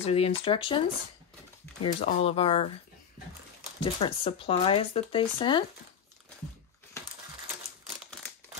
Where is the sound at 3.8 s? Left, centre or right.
Centre.